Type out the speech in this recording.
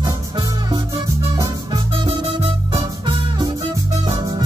(no speech)